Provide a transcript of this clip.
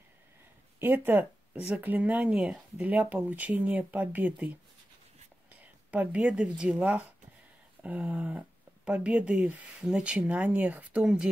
Это заклинание для получения победы. Победы в делах, победы в начинаниях, в том деле.